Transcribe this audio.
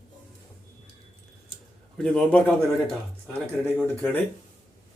അപ്പോൾ ഞാൻ നോമ്പാക്കാൻ പരിപാടി കേട്ടോ. സാധനമൊക്കെ റെഡി ആയിക്കൊണ്ട് നിൽക്കുകയാണ്.